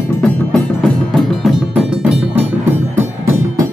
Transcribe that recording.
(no speech)